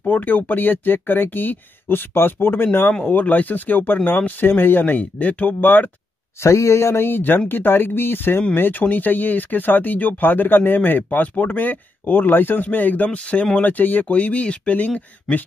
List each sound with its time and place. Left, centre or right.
0.0 s speech: left
3.1 s speech: left
6.4 s speech: left
7.1 s speech: left